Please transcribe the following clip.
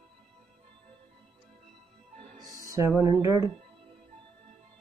700.